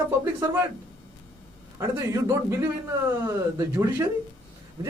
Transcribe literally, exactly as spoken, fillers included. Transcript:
Public servant आणि you don't believe in the judiciary. म्हणजे.